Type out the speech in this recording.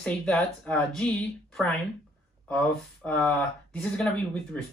Say that g prime of, this is going to be with